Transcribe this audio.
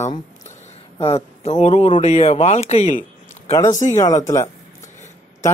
ஒருவருடைய வாழ்க்கையில் கடைசி காலத்தில்.